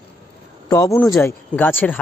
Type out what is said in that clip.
টব অনুযায়ী গাছের।